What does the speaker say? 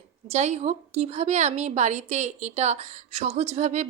যাই হোক, কিভাবে আমি বাড়িতে এটা সহজভাবে।